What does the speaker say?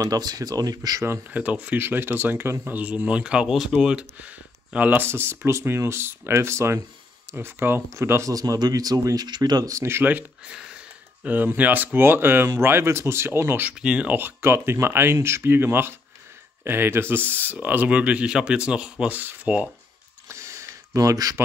Man darf sich jetzt auch nicht beschweren. Hätte auch viel schlechter sein können. Also so 9K rausgeholt. Ja, lasst es plus minus 11 sein. 11K. Für das, dass man wirklich so wenig gespielt hat, ist nicht schlecht. Ja, Squad, Rivals muss ich auch noch spielen. Auch Gott, nicht mal ein Spiel gemacht. Ey, das ist also wirklich, ich habe jetzt noch was vor. Bin mal gespannt.